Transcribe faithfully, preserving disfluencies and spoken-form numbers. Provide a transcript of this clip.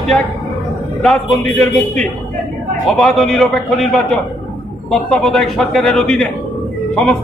ত্যাগ, রাজবন্দীদের মুক্তি, অবাধ ও নিরপেক্ষ নির্বাচন, তত্ত্বাবধায়ক সরকারের অধীনে সমস্ত।